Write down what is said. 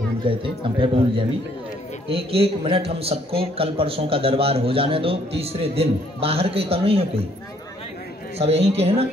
भूल गए थे, हम फिर भूल जाएंगे। एक एक मिनट हम सबको कल परसों का दरबार हो जाने दो। तीसरे दिन बाहर के तो नहीं है कोई, सब यहीं के हैं ना।